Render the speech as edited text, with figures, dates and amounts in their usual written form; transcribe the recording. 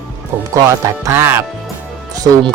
ผมก็ตัดภาพ ซูม